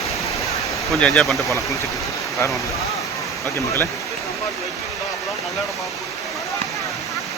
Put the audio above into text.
கொஞ்சம் என்ஜாய் பண்ணிட்டு போகலாம் குளிச்சுட்டு, வேறு ஒன்றும் இல்லை. ஓகே மக்களே.